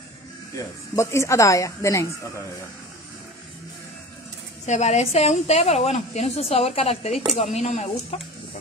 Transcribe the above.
Yes. But it's ataya, the name. Ataya, yeah. Se parece a un té, pero bueno, tiene su sabor característico. A mí no me gusta.